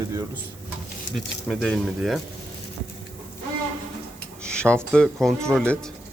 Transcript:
Ediyoruz. Bitik mi değil mi diye. Şaftı kontrol et.